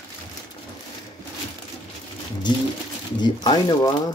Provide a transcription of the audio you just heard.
Die eine war.